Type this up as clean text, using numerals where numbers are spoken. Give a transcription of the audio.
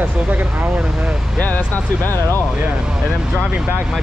So it's like an hour and a half. Yeah, that's not too bad at all. Yeah. And then driving back might